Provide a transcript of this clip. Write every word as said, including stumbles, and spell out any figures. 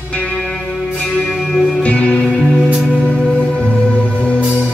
(no speech)